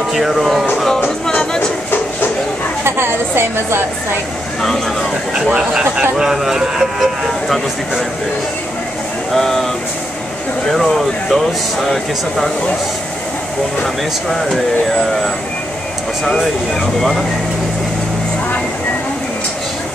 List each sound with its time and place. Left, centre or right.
0.1 s speech: centre
1.3 s a sound: centre
2.8 s a sound: right
4.6 s speech: centre
5.5 s speech: right
6.1 s speech: centre
7.0 s speech: centre
9.3 s speech: centre
10.7 s speech: centre